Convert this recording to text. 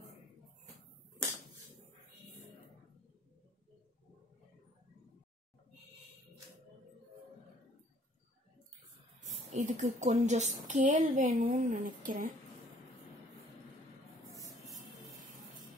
இதுக்கு கொஞ்சம் ஸ்கேல் வேணும்னு நினைக்கிறேன்.